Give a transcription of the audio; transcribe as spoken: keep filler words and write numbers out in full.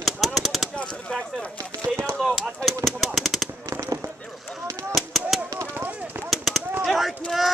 Line up on the shot for the back center. Stay down low. I'll tell you when to come up. Strike one!